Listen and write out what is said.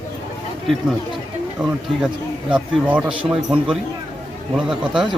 Treatment হচ্ছে। তখন ঠিক আছে। রাত্রি 12টার সময় ফোন করি, ভোলাদা কথা হয়েছে?